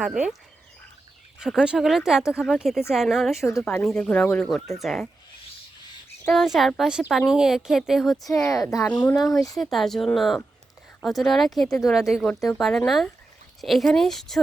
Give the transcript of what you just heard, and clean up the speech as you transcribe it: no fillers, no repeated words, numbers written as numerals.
খাবে। সকাল সকালে তো এত খাবার খেতে চায় না, ওরা শুধু পানিতে ঘোরাঘুরি করতে চায়। তো চারপাশে পানি খেতে হচ্ছে ধান বোনা হয়েছে, তার জন্য অতটা ওরা খেতে দৌড়াদৌড়ি করতেও পারে না। এখানে।